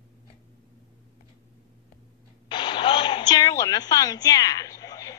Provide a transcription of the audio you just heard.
今儿我们放假。